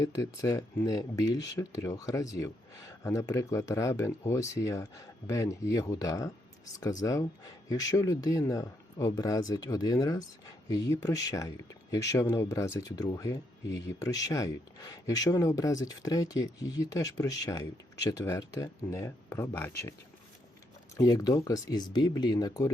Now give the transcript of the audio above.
Це не більше трьох разів. А, наприклад, рабин Осія бен Єгуда сказав: якщо людина образить один раз, її прощають. Якщо вона образить вдруге, її прощають. Якщо вона образить втретє, її теж прощають, вчетверте не пробачать. Як доказ із Біблії на користь